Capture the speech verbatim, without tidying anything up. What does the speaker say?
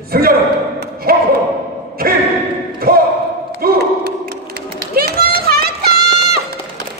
승자는 홍콩 김건우! 김건우 잘했다!